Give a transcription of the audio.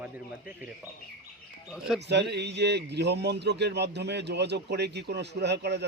আমাদের মধ্যে ফিরে পাবো। স্যার, এই যে গৃহমন্ত্রকের মাধ্যমে যোগাযোগ করে কি কোনো সুরাহা করা?